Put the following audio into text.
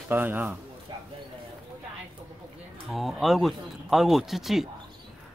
야. 아이고, 아이고, 찌찌.